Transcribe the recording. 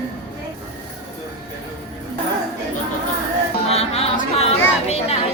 మహాపాప.